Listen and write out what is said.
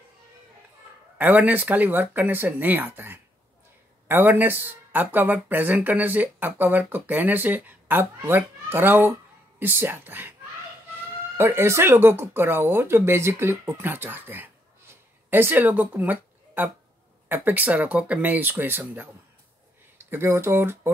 Awareness खाली work करने से नहीं आता है। अवेयरनेस आपका वर्क प्रेजेंट करने से, आपका वर्क को कहने से, आप वर्क कराओ, इससे आता है। और ऐसे लोगों को कराओ जो बेसिकली उठना चाहते हैं। ऐसे लोगों को मत आप अपेक्षा रखो कि मैं इसको ये समझाऊं, क्योंकि वो तो।